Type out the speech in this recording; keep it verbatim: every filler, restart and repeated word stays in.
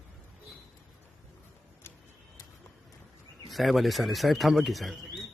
साहेब आले, साहेब, साहेब थांबा की साहेब.